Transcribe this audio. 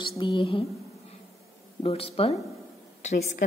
दिए हैं, डॉट्स पर ट्रेस।